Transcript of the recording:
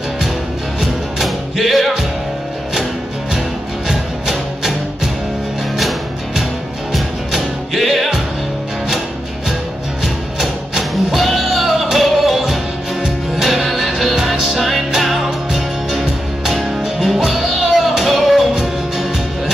Yeah. Yeah. Whoa, heaven, let your light shine down. Whoa.